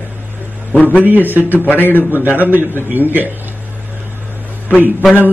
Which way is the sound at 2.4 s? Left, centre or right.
Right.